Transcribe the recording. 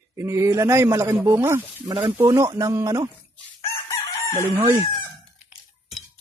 Inihila na yung malaking bunga, malaking puno ng ano, balinghoy.